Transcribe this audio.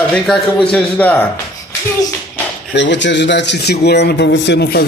Vem cá que eu vou te ajudar. Eu vou te ajudar te segurando pra você não fazer.